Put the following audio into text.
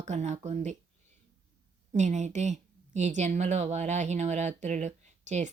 నాకుంది. నేనైతే ఈ జన్మలో వారాహి నవరాత్రులు చేస్తాను.